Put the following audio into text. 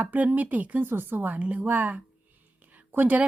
เลื่อนมิติขึ้นสู่สวรรค์หรือว่า คุณจะได้